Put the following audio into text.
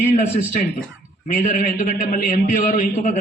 Field assistant మేజర్గా, ఎందుకంటే మళ్ళీ ఎంపీఓ గారు ఇంకొక.